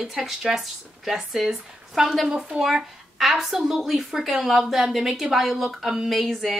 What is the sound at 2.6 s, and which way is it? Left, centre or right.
Speech, centre.